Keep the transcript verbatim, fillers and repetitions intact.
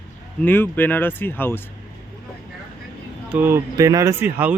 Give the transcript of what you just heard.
New Banarasi house. তো Banarasi house.